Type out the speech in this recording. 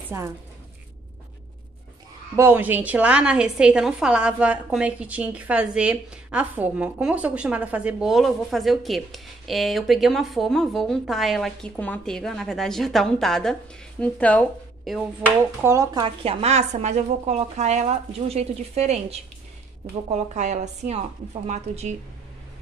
Bom, gente, lá na receita não falava como é que tinha que fazer a forma. Como eu sou acostumada a fazer bolo, eu vou fazer o quê? Eu peguei uma forma, vou untar ela aqui com manteiga, na verdade já tá untada. Então, eu vou colocar aqui a massa, mas eu vou colocar ela de um jeito diferente. Eu vou colocar ela assim, ó, em formato de